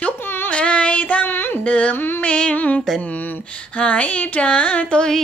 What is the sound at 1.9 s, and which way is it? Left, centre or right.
Speech, left.